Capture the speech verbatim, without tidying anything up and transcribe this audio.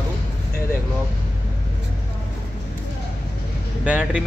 ये देख लो आप, बैटरी।